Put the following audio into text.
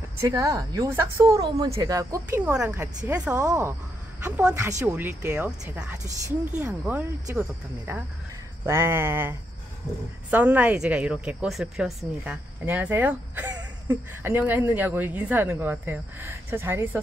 제가 요 삭소롬은 제가 꽃핀 거랑 같이 해서 한번 다시 올릴게요. 제가 아주 신기한 걸 찍어뒀답니다. 와, 선라이즈가 이렇게 꽃을 피웠습니다. 안녕하세요. 안녕했느냐고 인사하는 것 같아요. 저 잘 있었어요.